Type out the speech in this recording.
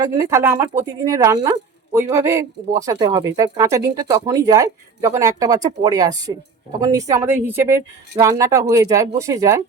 তাহলে আমার প্রতিদিনের রান্না ওইভাবে বসাতে হবে। তাই কাঁচা ডিমটা তখনই যায় যখন একটা বাচ্চা পরে আসে, তখন নিশ্চয়ই আমাদের হিসেবের রান্নাটা হয়ে যায়, বসে যায়।